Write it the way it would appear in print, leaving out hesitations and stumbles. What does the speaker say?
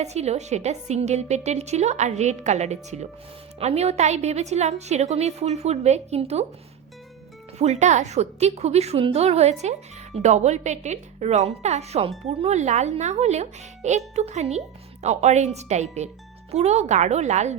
ছিল সেটা সিঙ্গেল পেটেল ছিল আর রেড কালারের ছিল। আমিও তাই ভেবেছিলাম সেরকমই ফুল ফুটবে, কিন্তু ফুলটা সত্যি খুবই সুন্দর হয়েছে। ডবল পেটেল, রংটা সম্পূর্ণ লাল না হলেও একটুখানি অরেঞ্জ টাইপের, পুরো গাঢ় লাল।